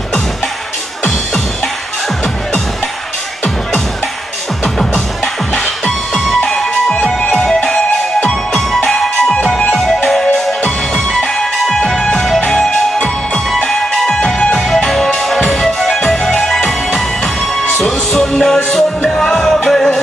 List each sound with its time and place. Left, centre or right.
4.7 s music: centre
7.2 s music: left
7.4 s music: centre
17.7 s music: centre